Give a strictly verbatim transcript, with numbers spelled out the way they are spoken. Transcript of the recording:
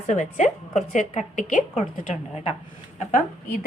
വെച്ച് കുറച്ച് കട്ടിക്ക് കൊടുത്തിട്ടുണ്ട് കേട്ടോ. അപ്പം ഇത്.